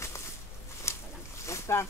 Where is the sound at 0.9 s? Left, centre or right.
Left.